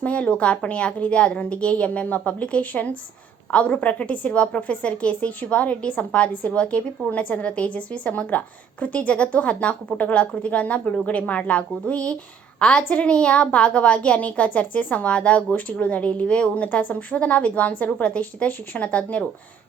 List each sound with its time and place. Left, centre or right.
0.0 s a woman's voice: centre